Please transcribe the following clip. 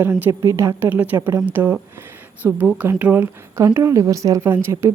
అని చెప్పి డాక్టర్లు చెప్పడంతో Subbu control control yourself అని చెప్పి.